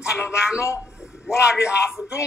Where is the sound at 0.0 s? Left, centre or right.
Centre.